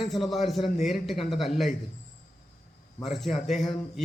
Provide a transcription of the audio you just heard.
സല്ലല്ലാഹു അലൈഹി വസല്ലം നേരിട്ട് കണ്ടതല്ല ഇത്. മറിച്ച് അദ്ദേഹം ഈ